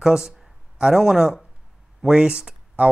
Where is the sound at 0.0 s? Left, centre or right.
Centre.